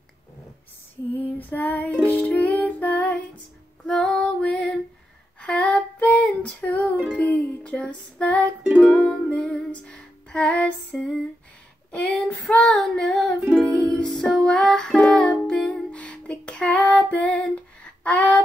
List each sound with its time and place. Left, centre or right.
1.1 s child singing: left
2.0 s music: left
3.8 s female singing: centre
5.4 s music: centre
11.9 s a sound: centre
12.4 s female singing: centre
12.8 s child singing: centre
13.7 s music: centre
17.1 s female singing: left